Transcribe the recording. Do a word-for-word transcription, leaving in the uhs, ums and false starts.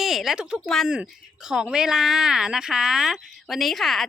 และทุกๆวันของเวลานะคะ วันนี้ค่ะ